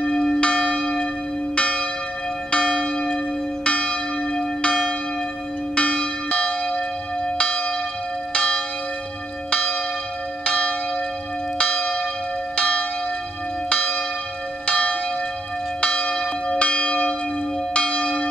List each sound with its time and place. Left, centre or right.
0.4 s church bell: left
7.3 s church bell: left
8.4 s church bell: left
16.5 s church bell: left